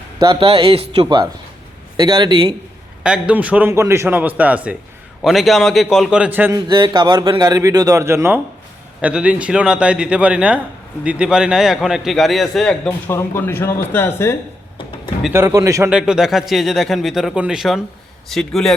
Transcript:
Tata এইস super, এই গাড়িটি একদম শোরুম কন্ডিশন অবস্থা আছে। অনেকে আমাকে কল করেছেন যে কাভার ভ্যান গাড়ির ভিডিও দেওয়ার জন্য, এতদিন ছিল না তাই দিতে পারি নাই। এখন একটি গাড়ি আছে, একদম শোরুম কন্ডিশন অবস্থায় আছে। ভিতরের কন্ডিশনটা একটু দেখাচ্ছি, এই যে দেখেন ভিতরের কন্ডিশন, সিটগুলি।